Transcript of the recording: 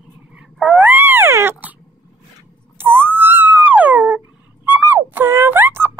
What? কি হলো? আমার দাদাকে?